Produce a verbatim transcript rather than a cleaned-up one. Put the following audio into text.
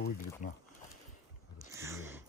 Выгреб на.